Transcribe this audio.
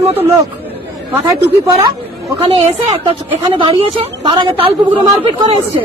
মতো লোক, মাথায় টুপি পরা, ওখানে এসে একটা এখানে দাঁড়িয়েছে, তার আগে তালপুকুরে মারপিট করে এসছে।